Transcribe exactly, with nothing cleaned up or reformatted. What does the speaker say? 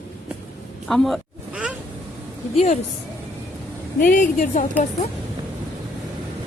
Ama gidiyoruz. Nereye gidiyoruz Alparslan?